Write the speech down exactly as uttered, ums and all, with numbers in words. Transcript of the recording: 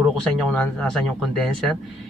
Ko sa inyo kung nasan yung condenser.